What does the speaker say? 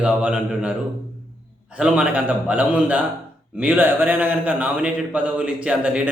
కావాలంటున్నారు. అసలు మనకు అంత బలం ఉందా? మీలో ఎవరైనా కనుక నామినేటెడ్ పదవులు ఇచ్చే అంత లీడర్.